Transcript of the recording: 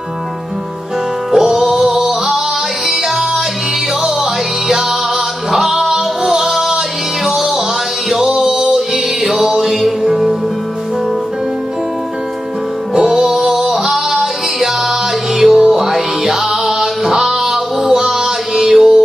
哦哎呀哟哎呀，哈哎哟哎哟哟。哦哎呀哟哎呀，哈哎哟。